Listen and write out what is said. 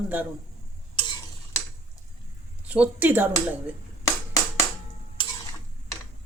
দারুণ, সত্যি দারুণ লাগবে।